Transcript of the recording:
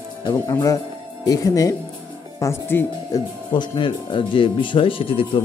এবং আমরা এখানে পাঁচটি প্রশ্নের যে বিষয় সেটি দেখতে পাবো।